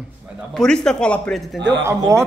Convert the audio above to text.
Vai dar bom. Por isso da cola preta, entendeu? Ah, a moto.